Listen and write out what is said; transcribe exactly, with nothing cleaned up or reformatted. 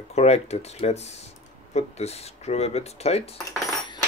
correct it. Let's put the screw a bit tight.